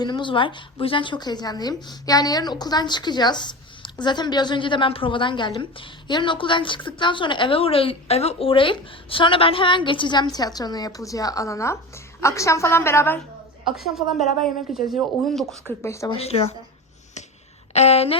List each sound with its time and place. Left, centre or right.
0.0 s a woman's voice: centre
17.7 s a woman's voice: centre